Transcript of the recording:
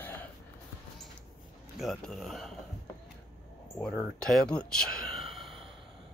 Got the water tablets.